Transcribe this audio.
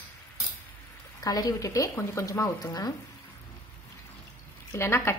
கலரி விட்டுட்டே கொஞ்சம் கொஞ்சமாக ஊற்றுங்க, இல்லைன்னா.